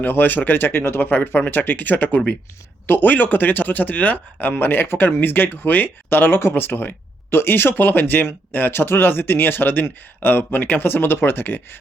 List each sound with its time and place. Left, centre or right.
0.0 s speech: left
2.8 s speech: left
3.1 s speech: left